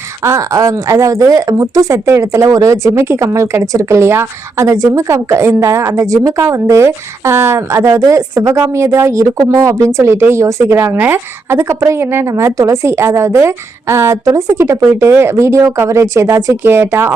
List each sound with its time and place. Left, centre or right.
0.3 s speech: right
6.1 s a woman's voice: right
10.9 s a woman's voice: right
12.5 s a woman's voice: right